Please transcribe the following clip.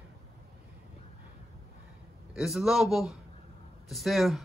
It's allowable to stand.